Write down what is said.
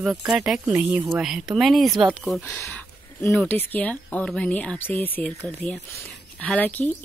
का अटैक नहीं हुआ है। तो मैंने इस बात को नोटिस किया और मैंने आपसे ये शेयर कर दिया। हालांकि।